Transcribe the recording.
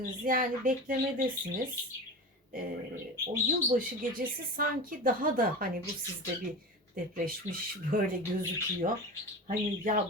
Yani beklemedesiniz. O yılbaşı gecesi sanki daha da hani bu sizde bir depreşmiş böyle gözüküyor. Hani ya.